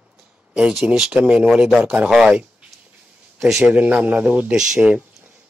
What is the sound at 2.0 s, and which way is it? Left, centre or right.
Speech, centre.